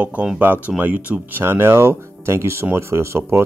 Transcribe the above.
Welcome back to my YouTube channel. Thank you so much for your support.